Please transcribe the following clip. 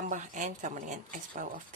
Tambah N sama dengan S power of